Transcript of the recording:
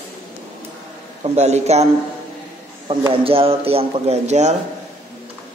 Kembalikan pengganjal, tiang pengganjal.